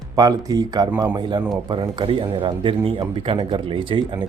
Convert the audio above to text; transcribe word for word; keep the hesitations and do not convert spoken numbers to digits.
પાલથી કારમાં મહિલાનું અપહરણ કરી અને રાંદેરની અંબિકાનગર લઈ જઈ અને.